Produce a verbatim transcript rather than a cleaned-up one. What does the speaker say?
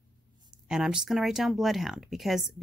And I'm just gonna write down bloodhound because